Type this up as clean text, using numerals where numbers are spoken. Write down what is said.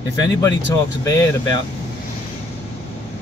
If anybody talks bad about